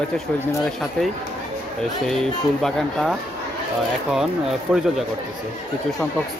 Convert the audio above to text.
হয়েছে শহীদ মিনারের সাথেই সেই ফুল বাগানটা এখন পরিচর্যা করতেছে। কিছু সংখ্যক।